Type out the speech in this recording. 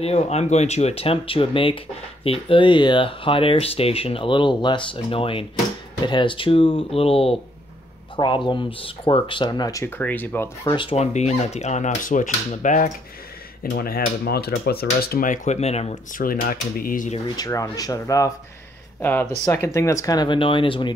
Video, I'm going to attempt to make the Ouya hot air station a little less annoying. It has two little problems, quirks that I'm not too crazy about. The first one being that the on-off switch is in the back, and when I have it mounted up with the rest of my equipment, it's really not going to be easy to reach around and shut it off. The second thing that's kind of annoying is when you